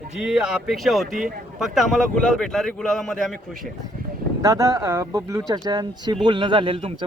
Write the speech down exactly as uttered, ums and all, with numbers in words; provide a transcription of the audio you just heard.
जी अपेक्षा होती, फक्त आम्हाला गुलाल भेटला रे, गुलालामध्ये आम्ही खुश आहे. दादा, अं, बबलू चाचांशी बोलणं झालेलं तुमचं.